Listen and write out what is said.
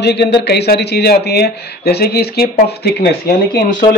के अंदर कई सारी चीज़ें आती हैं, जैसे कि इसकी पफ थिकनेस, यानी कि